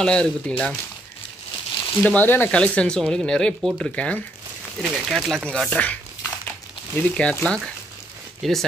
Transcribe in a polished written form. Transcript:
அழகாக இருக்குது பார்த்தீங்களா? இந்த மாதிரியான கலெக்ஷன்ஸ் உங்களுக்கு நிறைய போட்டிருக்கேன். இருங்க, கேட்லாக்கும் காட்டுறேன். இது கேட்லாக், இது.